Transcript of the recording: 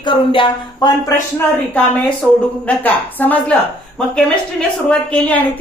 करून द्या, पण प्रश्न रिकामे सोडू नका. समजलं? मग केमिस्ट्रीने सुरुवात केली आणि.